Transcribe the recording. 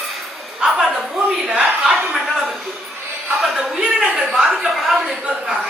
அப்ப அந்த பூமியில காற்று மண்டலம் இருக்கு. அப்ப அந்த உயிரினங்கள் பாதிக்கப்படாமல் இருப்பதற்காக.